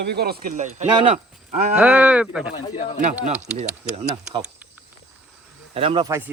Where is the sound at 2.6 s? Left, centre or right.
Left.